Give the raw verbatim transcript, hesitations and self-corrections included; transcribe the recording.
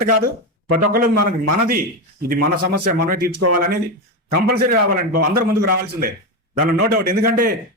కాదు. ప్రతి ఒక్కరు మనకి మనది ఇది, మన సమస్య మనమే తీర్చుకోవాలనేది కంపల్సరీ రావాలండి. అందరూ ముందుకు రావాల్సిందే, దానిలో నో డౌట్. ఎందుకంటే.